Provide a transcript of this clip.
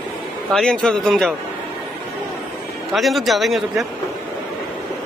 आर्यन छोड़ दो, तुम जाओ। आर्यन रुक जा, आर्यन रुक जा।